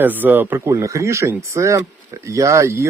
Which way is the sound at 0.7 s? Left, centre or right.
Right.